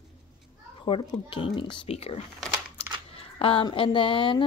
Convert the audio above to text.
Portable gaming speaker. And then